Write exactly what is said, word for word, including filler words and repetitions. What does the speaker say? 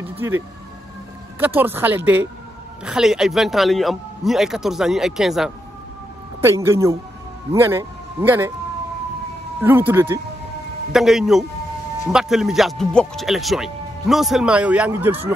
Di tirer quatorze xale dee, xale yi ay vingt ans la ñuy am, ñii ay quatorze ans, ñii ay quinze ans. Tey nga ñëw nga ne nga ne lu mu tuddati, da ngay ñëw Barthélémy Dias du bokk ci élection yi. Non seulement yow yaa ngi jël suñu.